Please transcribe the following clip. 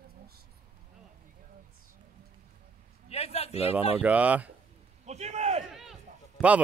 Lewa noga. Paweł.